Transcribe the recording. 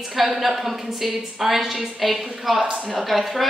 Coconut, pumpkin seeds, orange juice, apricots, and it'll go through.